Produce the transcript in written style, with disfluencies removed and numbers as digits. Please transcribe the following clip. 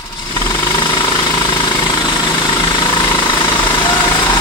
(no speech)